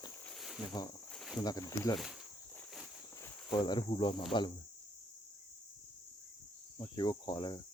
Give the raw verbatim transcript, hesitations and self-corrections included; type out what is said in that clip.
เนี่ยเขาตรงนั้นกันดีแล้ว พอแล้วหูบลมาบ้านเลย มาเกี่ยวขอแล้ว。